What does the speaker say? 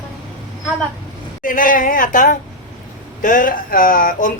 हा बघ. देणार आहे आता. तर ओम.